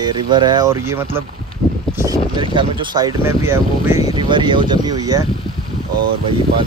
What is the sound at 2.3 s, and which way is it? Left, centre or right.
Speech, centre.